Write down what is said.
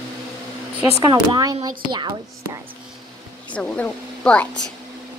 Just gonna whine like he always does. He's a little butt.